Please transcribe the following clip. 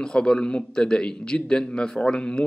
خبر المبتدأ، جدا مفعول.